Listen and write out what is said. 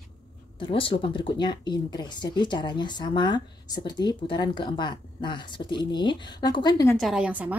Terus lubang berikutnya increase. Jadi caranya sama seperti putaran keempat. Nah, seperti ini. Lakukan dengan cara yang sama.